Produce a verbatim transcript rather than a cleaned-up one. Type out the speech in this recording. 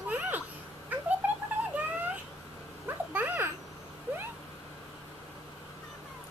Ay, ang kulit-kulit mo talaga. Bakit ba? Hmm?